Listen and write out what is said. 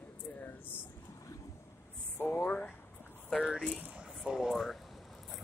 It is 4:34.